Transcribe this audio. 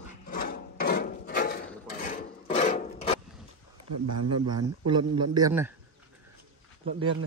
Lợn bán, lợn bán. Ôi, lợn đen này. Lợn đen này.